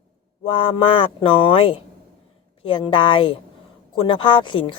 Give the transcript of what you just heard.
ว่ามากน้อยเพียงใด คุณภาพสิน